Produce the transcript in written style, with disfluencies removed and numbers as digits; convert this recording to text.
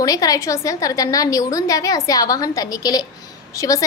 सोने करायचे असेल तर त्यांना निवडून द्यावे, असे आवाहन त्यांनी केले. शिवसेना.